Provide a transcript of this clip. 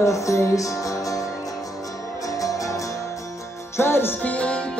Face. Try to speak.